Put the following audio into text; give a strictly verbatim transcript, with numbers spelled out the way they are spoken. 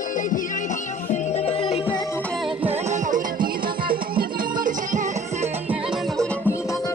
يضيع يضيع ونندم على اللي فات وكان. ما أنا ما ولدني.